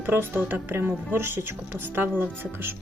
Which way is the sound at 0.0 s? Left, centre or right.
Right.